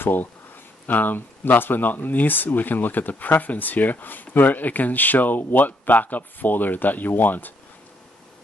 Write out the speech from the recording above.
Last but not least, we can look at the preference here, where it can show what backup folder that you want.